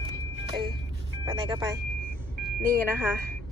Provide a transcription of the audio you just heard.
เออไปไหนก็ไป นี่นะคะ